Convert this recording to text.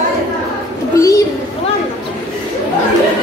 Блин, ладно.